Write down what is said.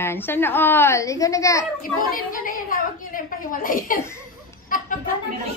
Sana all. Ikaw na ga. Ipunin nyo na yan, huwag nyo na yung pahiwalayin.